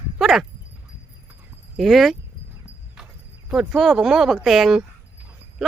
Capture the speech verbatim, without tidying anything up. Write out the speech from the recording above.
พูดอ่ะ เฮ้ย โพดโพบักโม่บักแตง